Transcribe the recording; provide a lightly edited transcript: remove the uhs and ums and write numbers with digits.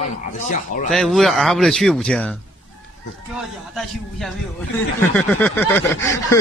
在屋眼还不得去5000？叫家带去5000没有。